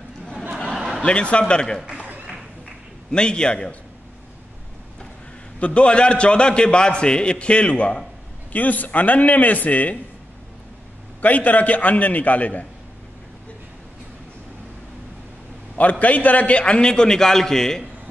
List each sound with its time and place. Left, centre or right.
0.7 s a sound: centre
1.0 s a man's voice: left
3.1 s a man's voice: centre
5.6 s a man's voice: left
11.1 s a man's voice: left
15.8 s a man's voice: left; by 17.8 s centre